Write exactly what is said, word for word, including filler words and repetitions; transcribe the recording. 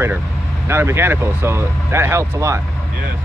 Not a mechanical, so that helps a lot. Yes.